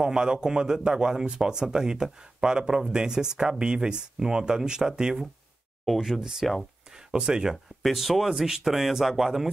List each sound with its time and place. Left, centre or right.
0.0 s speech: centre
6.9 s a sound: centre
7.5 s speech: centre